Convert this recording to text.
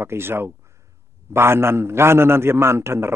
Izao, mba hananganan'Andriamanitra ny.